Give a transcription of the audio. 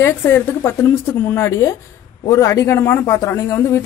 Cake செய்கிறதுக்கு 10 நிமிஷத்துக்கு முன்னாடியே ஒரு அடிகனமான பாத்திரம், நீங்கள் வந்து வீட்டில்.